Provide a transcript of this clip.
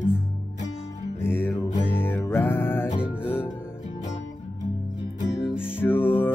Little Red Riding Hood, you sure